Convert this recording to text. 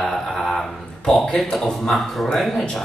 pocket of macroline.